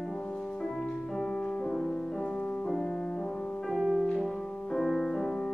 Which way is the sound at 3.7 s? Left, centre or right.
Centre.